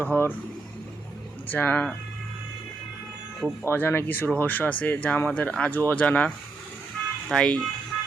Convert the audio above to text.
শহর, যা খুব অজানা কিছু রহস্য আছে যা আমাদের আজও অজানা। তাই।